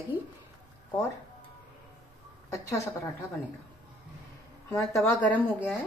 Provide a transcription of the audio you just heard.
और अच्छा सा पराठा बनेगा। हमारा तवा गरम हो गया है।